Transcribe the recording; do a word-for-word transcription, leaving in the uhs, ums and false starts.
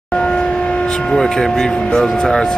It's your boy K B from Dubs and Towers.